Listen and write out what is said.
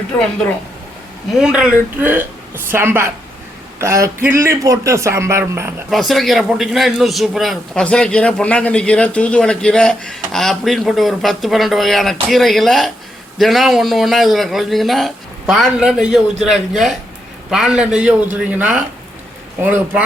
Litre வந்துடும். 3.5 litre sambar, கிள்ளி போட்ட சாம்பார்ம்பாங்க. பசலைக்கீரை போட்டிங்கன்னா இன்னும் சூப்பராக இருக்கும். பசலைக்கீரை, பொன்னாங்கண்ணி கீரை, தூதுவளைக்கீரை அப்படின்னு போட்டு ஒரு 10-12 வகையான கீரைகளை தினம் ஒன்று ஒன்றா இதில் கலந்திங்கன்னா, பானில் நெய்யை ஊற்றிடாதீங்க. பானில் நெய்யை ஊற்றுனீங்கன்னா உங்களுக்கு.